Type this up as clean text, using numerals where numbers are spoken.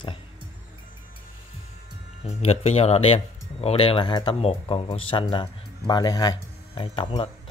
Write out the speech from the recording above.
Đây. Nghịch với nhau là đen, con đen là 281, còn con xanh là 302. Đấy, tổng là.